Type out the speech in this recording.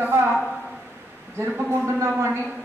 సభ జరుపుకుంటున్నాము అని.